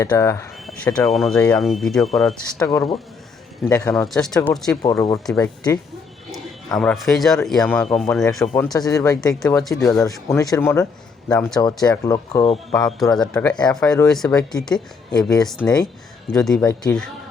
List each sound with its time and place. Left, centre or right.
0.0 s speech: centre
2.6 s speech: centre
4.7 s a man's voice: centre
8.7 s speech: centre
9.3 s speech: centre
10.1 s speech: centre
12.7 s speech: centre
15.7 s speech: centre
16.3 s speech: centre